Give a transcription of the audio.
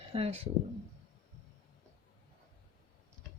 50